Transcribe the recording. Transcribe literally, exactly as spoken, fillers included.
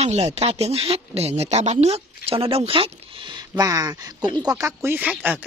Lời ca tiếng hát để người ta bán nước cho nó đông khách, và cũng có các quý khách ở.